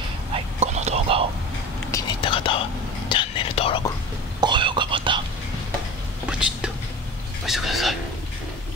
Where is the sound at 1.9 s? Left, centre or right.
Centre.